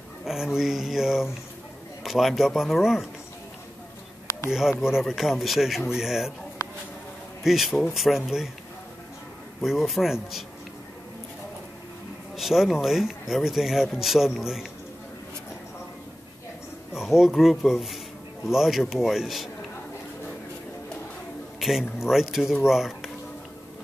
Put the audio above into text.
And we climbed up on the rock. We had whatever conversation we had. Peaceful, friendly. We were friends. Suddenly, everything happened suddenly. A whole group of larger boys came right to the rock.